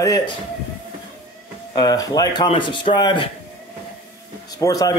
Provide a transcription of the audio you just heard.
It. Like, comment, subscribe. Sports Hobby.